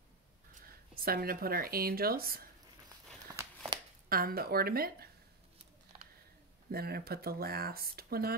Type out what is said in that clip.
So I'm going to put our angels on the ornament. Then I'm going to put the last one on.